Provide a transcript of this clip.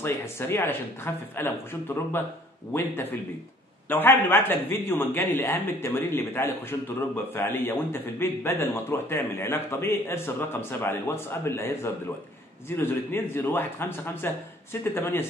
النصايح السريعة علشان تخفف ألم خشونة الركبة وانت في البيت. لو حابب نبعت لك فيديو مجاني لأهم التمارين اللي بتعالج خشونة الركبة بفعالية وانت في البيت بدل ما تروح تعمل علاج طبيعي، ارسل رقم 7 للواتساب اللي هيظهر دلوقتي 002 0155 686.